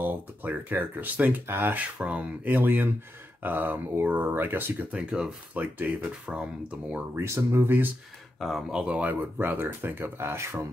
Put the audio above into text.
The player characters. Think Ash from Alien, or I guess you could think of like David from the more recent movies. Although I would rather think of Ash from